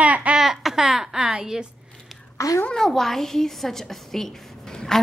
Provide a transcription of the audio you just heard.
Yes. I don't know why he's such a thief. I